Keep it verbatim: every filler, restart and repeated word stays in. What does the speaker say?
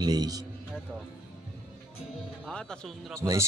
Ito. Ah, Tasunra So, pala.